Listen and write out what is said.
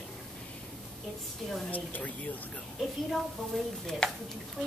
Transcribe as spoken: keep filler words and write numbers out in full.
It's still needed. Three years ago. If you don't believe this, would you please